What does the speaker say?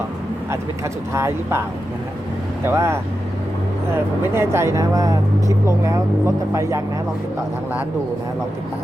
อาจจะเป็นคันสุดท้ายหรือเปล่านะฮะแต่ว่า ผมไม่แน่ใจนะว่าคลิปลงแล้วรถจะไปยังนะ ลองติดต่อทางร้านดูนะ ลองติดตาม